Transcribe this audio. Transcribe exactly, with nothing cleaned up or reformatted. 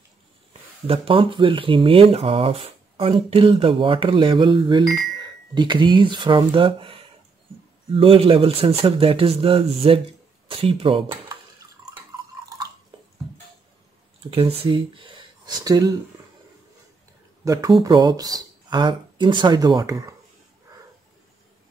The pump will remain off until the water level will decrease from the lower level sensor, that is the Z three probe. You can see still the two probes are inside the water.